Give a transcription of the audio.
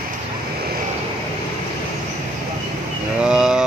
Ya.